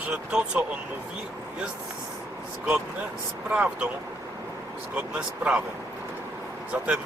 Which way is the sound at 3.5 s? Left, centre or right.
Centre.